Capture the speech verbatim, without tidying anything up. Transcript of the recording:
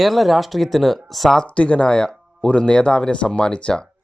കേരള രാഷ്ട്രീയത്തിന് സാത്വികനായ ഒരു നേതാവിനെ സമ്മാനിച്ച.